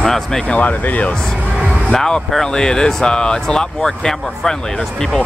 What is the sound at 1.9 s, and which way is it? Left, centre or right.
Speech, centre.